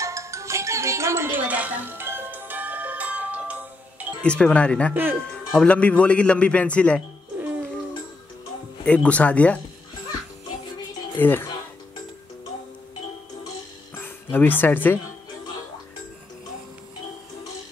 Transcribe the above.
देखना मुंडी बजाता। इस पे बना रही ना। अब लंबी बोलेगी, लंबी पेंसिल है। एक घुसा दिया, ये देख। अब इस साइड से।